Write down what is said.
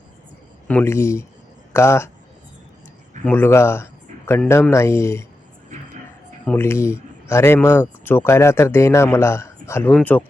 मुलगी: का? मुलगा: कंडम नाहीये. मुलगी: अरे मग चोखायला तर दे ना मला, हलवून चोखतो.